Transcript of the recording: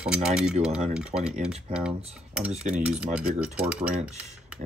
From 90 to 120 inch pounds. I'm just gonna use my bigger torque wrench.